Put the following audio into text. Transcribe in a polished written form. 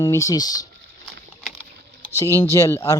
Misis, si Angel.